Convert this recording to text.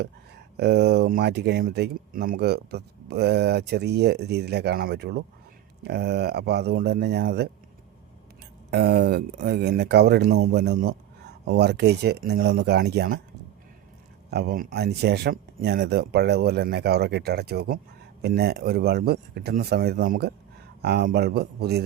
മാറ്റി കഴിയുമ്പോഴത്തേക്കും നമുക്ക് ചെറിയ രീതിയിലേ കാണാൻ പറ്റുള്ളൂ. അപ്പോൾ അതുകൊണ്ട് തന്നെ ഞാനത് പിന്നെ കവറിടുന്ന മുമ്പ് തന്നെ ഒന്ന് വർക്ക് ചെയ്യിച്ച് നിങ്ങളൊന്ന് കാണിക്കുകയാണ്. അപ്പം അതിന് ശേഷം ഞാനത് പഴയതുപോലെ തന്നെ കവറൊക്കെ ഇട്ട് അടച്ച് വെക്കും. പിന്നെ ഒരു ബൾബ് കിട്ടുന്ന സമയത്ത് നമുക്ക് ആ ബൾബ് പുതിയത്.